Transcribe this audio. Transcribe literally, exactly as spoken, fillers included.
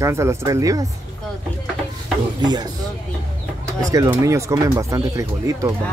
¿Alcanza las tres libras? Dos días. Dos días. Dos días. Es que los niños comen bastante frijolitos, ¿va?